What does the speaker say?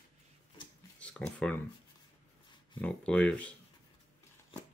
Let's confirm. No players.